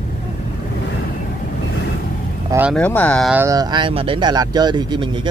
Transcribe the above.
Nếu mà ai mà đến Đà Lạt chơi thì mình nghĩ cái